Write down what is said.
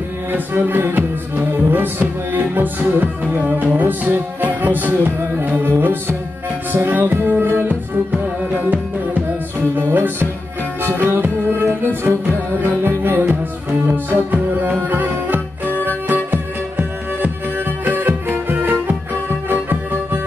Ας λαλμίγες λαλώ σε, μα είμαι σε θειαβώ σε, μω σε βαλαλώ σε, σ' ένα βουραλεύτο καραλέμελας φιλώ σε, σ' ένα βουραλεύτο καραλέμελας φιλώ σ' ατώρα.